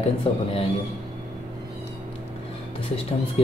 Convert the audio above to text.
सब बने आएंगे। तो सिस्टम्स के।